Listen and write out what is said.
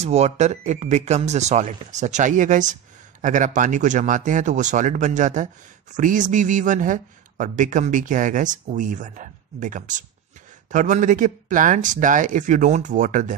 Water it becomes a solid. सच्चाई है guys, अगर आप पानी को जमाते हैं तो वो सॉलिड बन जाता है। फ्रीज भी V1 है और बिकम भी क्या है गाइस, V1 है, becomes. Third one में देखिए, plants die if you don't water them.